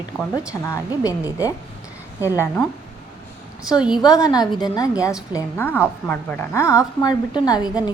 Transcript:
ಇಟ್ಕೊಂಡು ಚೆನ್ನಾಗಿ ಬೆಂದಿದೆ ಎಲ್ಲನೂ. ಸೊ ಇವಾಗ ನಾವು ಇದನ್ನು ಗ್ಯಾಸ್ ಫ್ಲೇಮ್ನ ಆಫ್ ಮಾಡಿಬಿಡೋಣ. ಆಫ್ ಮಾಡಿಬಿಟ್ಟು ನಾವೀಗ.